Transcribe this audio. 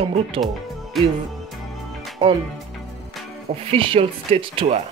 Ruto is on official state tour.